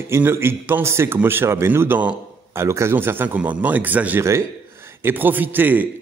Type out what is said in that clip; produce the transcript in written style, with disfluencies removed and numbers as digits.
Il pensait que Moshe Rabbeinu, à l'occasion de certains commandements, exagérait et profitait.